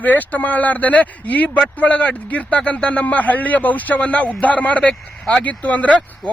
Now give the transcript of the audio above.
Waste ಮಾಡ್ಲಾರ್ದೇನೆ ಈ but ಒಳಗ ಅಡ್ಗಿರ್ತಕ್ಕಂಥ ನಮ್ಮ ಹಳ್ಳಿಯ ಭವಿಷ್ಯವನ್ನ ಉದ್ಧಾರ ಮಾಡ್ಬೇಕು ಆಗಿತ್ತು ಅಂದ್ರೆ.